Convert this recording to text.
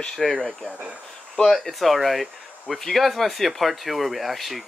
Today, right, Gabby? But it's alright. If you guys want to see a part 2 where we actually